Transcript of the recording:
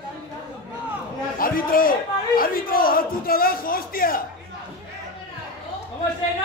¡Árbitro! ¡Árbitro! ¡Haz tu trabajo, hostia! ¿Cómo se